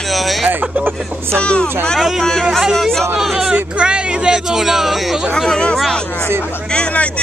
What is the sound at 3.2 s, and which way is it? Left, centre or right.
Speech, centre.